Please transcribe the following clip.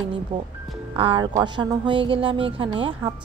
নিব। আর কষানো হয়ে গেলে আমি এখানে হাফ